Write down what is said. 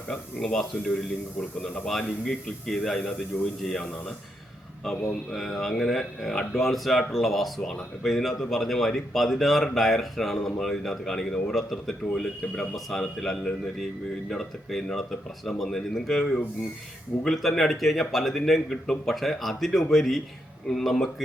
വാസ്തുവിന്റെ ഒരു ലിങ്ക് കൊടുക്കുന്നുണ്ട്. അപ്പോൾ ആ ലിങ്ക് ക്ലിക്ക് ചെയ്ത് അതിനകത്ത് ജോയിൻ ചെയ്യാവുന്നതാണ്. അപ്പം അങ്ങനെ അഡ്വാൻസ്ഡ് ആയിട്ടുള്ള വാസ്തുവാണ്. ഇപ്പോൾ ഇതിനകത്ത് പറഞ്ഞ മാതിരി 16 ഡയറക്ഷനാണ് നമ്മൾ ഇതിനകത്ത് കാണിക്കുന്നത്. ഓരോരുത്തർക്ക് ടോയ്ലറ്റ് ബ്രഹ്മസ്ഥാനത്തിൽ അല്ലെങ്കിൽ ഇന്നിടത്തൊക്കെ ഇന്നിടത്ത് പ്രശ്നം വന്നു കഴിഞ്ഞാൽ നിങ്ങൾക്ക് ഗൂഗിളിൽ തന്നെ അടിച്ചു കഴിഞ്ഞാൽ പലതിന്റെയും കിട്ടും. പക്ഷേ അതിനുപരി നമുക്ക്.